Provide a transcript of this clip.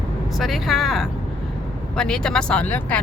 สวัสดีค่ะ วันนี้จะมาสอนเรื่องการ